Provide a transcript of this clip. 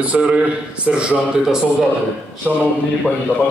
Офіцери, сержанти та солдати, шановні пані та панове.